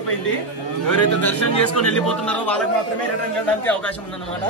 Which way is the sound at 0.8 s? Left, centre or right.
Left.